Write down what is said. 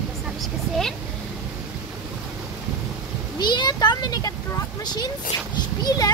Das habe ich gesehen. Wir, Dominic and the Rock Machines, spielen.